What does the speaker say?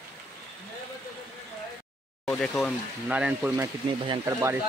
तो देखो नारायणपुर में कितनी भयंकर बारिश।